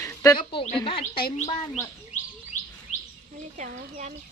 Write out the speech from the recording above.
แต่ก็ปลูกในบ้านเต็มบ้านหมด ไม่ใช่จังยาม